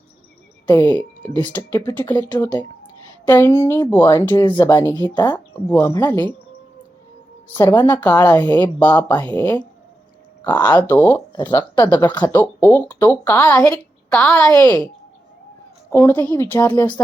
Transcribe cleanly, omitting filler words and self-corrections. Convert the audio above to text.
ते district deputy collector होते. त्यांनी बुवांची जबानी घेता बुवा म्हणाले, सर्वांना काळ आहे, बाप आहे, काळ तो रक्त दगड खातो, ओकतो, काळ आहे रे, काळ आहे. कोणतेही विचारले असता.